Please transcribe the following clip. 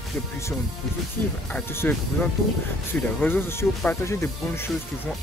Des pulsions positives à tous ceux qui vous entourent sur les réseaux sociaux. Partagez des bonnes choses qui vont.